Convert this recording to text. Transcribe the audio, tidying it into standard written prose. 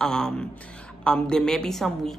There may be some weak